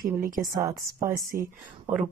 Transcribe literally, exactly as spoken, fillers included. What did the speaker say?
इमली के साथ स्पाइसी और।